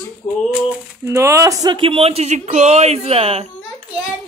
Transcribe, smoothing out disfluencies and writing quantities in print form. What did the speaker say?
Nossa, que monte de coisa!